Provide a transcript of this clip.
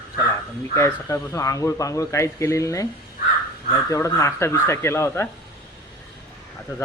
चला, आता मी काय सकाळपासून आंघोळ पांघोळ काहीच केलेली नाही, मग तेवढाच नाश्ता बिस्टा केला होता. आता.